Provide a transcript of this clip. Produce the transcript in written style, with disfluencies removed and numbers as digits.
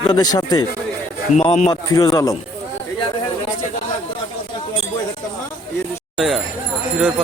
আপনাদের সাথে মোহাম্মদ ফিরোজ আলম।